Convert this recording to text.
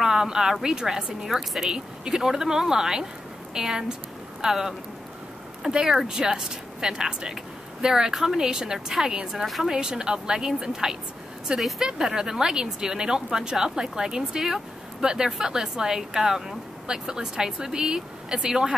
From Redress in New York City. You can order them online, and they are just fantastic. They're a combination, they're teggings, and they're a combination of leggings and tights. So they fit better than leggings do, and they don't bunch up like leggings do, but they're footless like footless tights would be, and so you don't have